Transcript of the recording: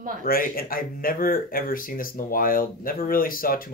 Right? And I've never ever seen this in the wild. Never really saw too